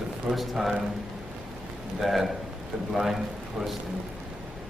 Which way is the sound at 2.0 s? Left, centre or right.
Centre.